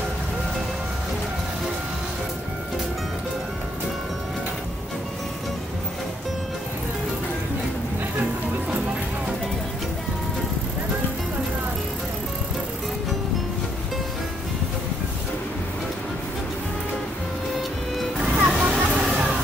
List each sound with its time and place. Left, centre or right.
17.9 s music: centre
18.6 s music: centre